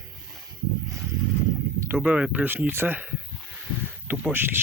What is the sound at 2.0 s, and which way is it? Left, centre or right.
Speech, right.